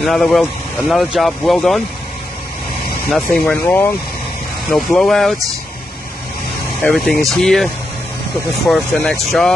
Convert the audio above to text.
Another job well done. Nothing went wrong. No blowouts. Everything is here. Looking forward to the next job.